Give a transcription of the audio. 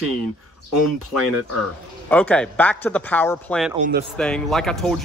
On planet Earth. Okay, back to the power plant on this thing. Like I told you.